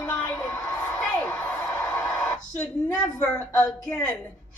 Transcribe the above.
United States should never again.